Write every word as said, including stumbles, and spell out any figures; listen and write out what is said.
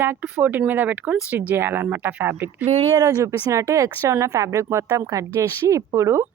Correct fourteen మీద పెట్టుకొని stitch చేయాలన్నమాట ఫ్యాబ్రిక్. వీడియోలో చూపిస్తున్నట్టు ఎక్స్ట్రా ఉన్న ఫ్యాబ్రిక్ మొత్తం కట్ చేసి ఇప్పుడు.